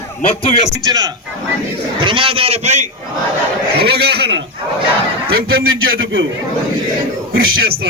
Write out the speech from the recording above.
మత్తు వ్యసించిన ప్రమాదాలపై అవగాహన పెంపొందించేందుకు కృషి చేస్తాను.